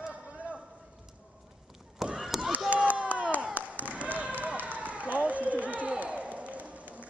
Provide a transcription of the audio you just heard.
集中集中。